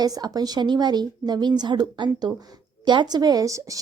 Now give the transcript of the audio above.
आपण शनिवारी नवीन झाडू आणतो त्याच वेळेस.